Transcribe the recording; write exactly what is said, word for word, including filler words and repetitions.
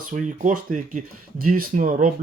Свої кошти, які дійсно роблять.